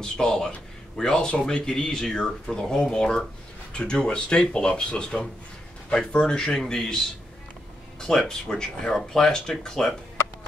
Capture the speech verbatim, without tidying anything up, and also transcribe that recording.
Install it. We also make it easier for the homeowner to do a staple up system by furnishing these clips, which are a plastic clip.